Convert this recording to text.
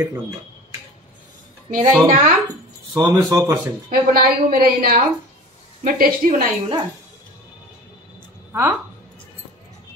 एक नंबर। मेरा इनाम 100 में 100%। मैं बनाई हूँ, मेरा इनाम मैं टेस्टी बनाई हूँ ना। हाँ।